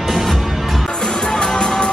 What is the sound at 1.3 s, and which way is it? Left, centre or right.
Music, left.